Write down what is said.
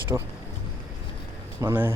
মানে।